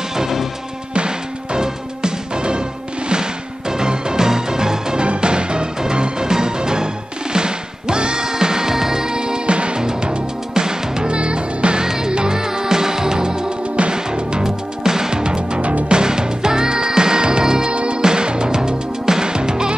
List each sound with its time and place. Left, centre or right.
0.1 s music: centre
0.9 s music: right
3.7 s music: right
5.0 s music: right
9.8 s music: right
11.1 s music: right
11.8 s music: right
12.1 s music: right
12.4 s music: right
14.4 s music: centre
17.6 s music: right